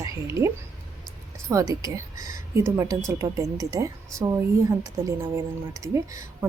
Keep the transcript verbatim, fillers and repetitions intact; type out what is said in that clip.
ಹೇಳಿ. ಸೊ ಅದಕ್ಕೆ ಇದು ಮಟನ್ ಸ್ವಲ್ಪ ಬೆಂದಿದೆ. ಸೊ ಈ ಹಂತದಲ್ಲಿ ನಾವೇನೇನು ಮಾಡ್ತೀವಿ.